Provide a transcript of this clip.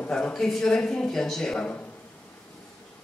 Che i fiorentini piangevano.